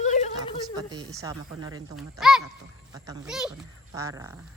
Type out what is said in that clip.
Tapos pati isama ko na rin tong mataas na to. Patanggal ko na para.